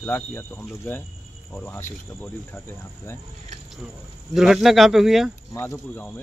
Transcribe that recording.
इतला किया तो हम लोग गए और वहाँ से उसका बॉडी उठा के यहाँ पे लाए। दुर्घटना कहाँ पे हुई है? माधोपुर गांव में।